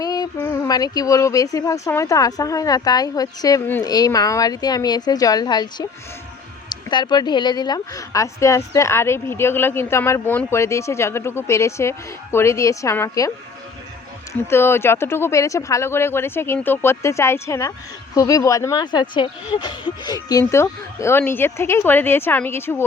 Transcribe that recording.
মানে কি বলবো, বেশিরভাগ সময় তো আসা হয় না, তাই হচ্ছে এই মামাবাড়িতে আমি এসে জল ঢালছি। তারপর ঢেলে দিলাম আস্তে আস্তে। আর এই ভিডিওগুলো কিন্তু আমার বোন করে দিয়েছে, যতটুকু পেরেছে করে দিয়েছে আমাকে। তো যতটুকু পেরেছে ভালো করে করেছে, কিন্তু করতে চাইছে না, খুবই বদমাশ আছে, কিন্তু ও নিজের থেকেই করে দিয়েছে, আমি কিছু।